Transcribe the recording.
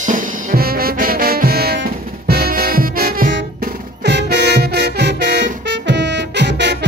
(no speech)